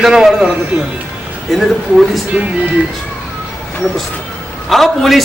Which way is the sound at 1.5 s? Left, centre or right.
Centre.